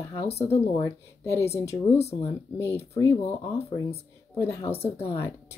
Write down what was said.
House of the Lord that is in Jerusalem made freewill offerings for the house of God,